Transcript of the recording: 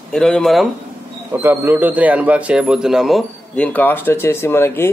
ఈరోజు మనం ఒక బ్లూటూత్ని అన్బాక్స్ చేయబోతున్నాము. దీని కాస్ట్ వచ్చేసి మనకి